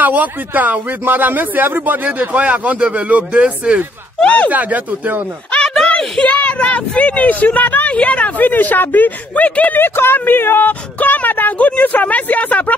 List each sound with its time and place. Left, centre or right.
0.0 s a man's voice: right
4.2 s speech: left
4.5 s a man's voice: right
5.9 s speech: left
8.5 s a woman's voice: left